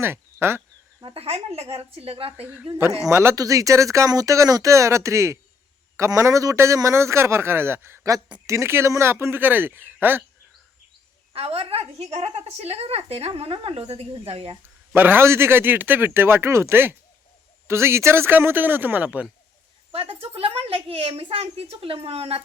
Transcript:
नाही हा? मग आता हाय म्हणलं घरात शिल्लक राहतं, ही घेऊन जाऊया. पण मला तुझं विचारायचं काम होतं का नव्हतं रात्री? का मनानंच उठायचं, मनानंच कारभार करायचा? का तिने केलं म्हणून आपण बी करायचं? हा. आवर राहते ही घरात आता शिल्लकच राहते ना, म्हणून म्हणलं होतं ते घेऊन जाऊया. मग राहू दे ते, काय ते इटतं बिटतंय, वाटूळ होतंय. तुझं विचारच काम होतं का नव्हतं मला पण? पण आता चुकलं म्हणलं की मी सांगते चुकलं म्हणून. आता.